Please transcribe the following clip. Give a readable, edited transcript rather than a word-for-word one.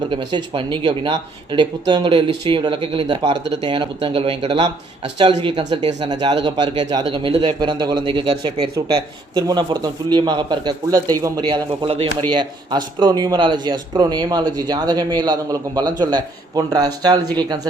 Message பண்ணீங்க அப்படின்னா என்னுடைய புத்தகங்களுடைய லிஸ்ட்டையும் விளக்கங்கள் இந்த பார்த்துட்டு தேவையான புத்தகங்கள் வாங்கிக்கிடலாம். அஸ்ட்ராலஜிக்கல் கன்சல்டேஷன், ஜாதகம் பார்க்க, ஜாதகம் எழுத, பிறந்த குழந்தைகள் கரிச பெயர் சூட்ட, திருமண பொருத்தம் துல்லியமாக பார்க்க, குல தெய்வம் அறியாதவங்க குலதெய்வம் அறிய, astro numerology, astro namology, ஜாதகமே இல்லாதவங்களுக்கும் பலன் சொல்ல போன்ற அஸ்ட்ராலஜிக்கல்.